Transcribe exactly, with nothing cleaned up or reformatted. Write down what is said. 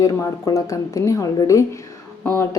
ಮಾಡ್ಕೊಳಕಂತೀನಿ already.